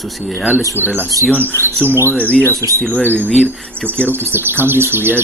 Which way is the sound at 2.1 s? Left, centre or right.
Left.